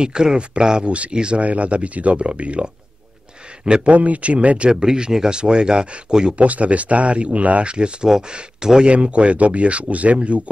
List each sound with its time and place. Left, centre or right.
0.0 s speech: right
0.8 s speech: right
1.1 s speech: right
1.4 s speech: right
3.6 s speech: right
3.9 s speech: right
5.1 s speech: right
6.3 s speech: right
7.7 s speech: right
8.8 s speech: right